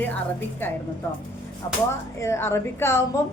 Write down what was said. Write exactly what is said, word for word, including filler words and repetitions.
അറബിക്കായിരുന്നു കേട്ടോ. അപ്പോൾ അറബിക്കാവുമ്പം.